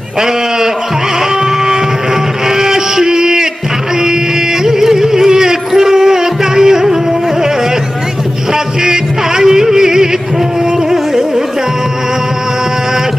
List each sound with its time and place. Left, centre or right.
2.5 s music: centre
4.6 s a sound: centre
5.7 s music: centre
8.8 s music: centre